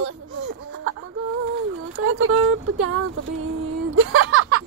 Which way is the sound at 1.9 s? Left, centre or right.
Right.